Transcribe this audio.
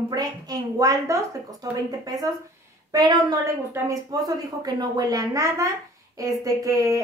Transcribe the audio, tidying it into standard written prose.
Compré en Waldos, le costó 20 pesos, pero no le gustó a mi esposo, dijo que no huele a nada, que